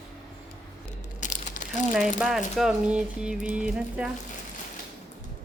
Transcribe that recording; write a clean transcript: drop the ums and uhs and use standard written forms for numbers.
ข้างในบ้านก็มีทีวีนะจ๊ะ